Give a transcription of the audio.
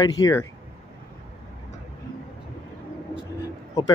Right here. Hope